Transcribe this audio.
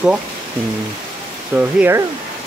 So here.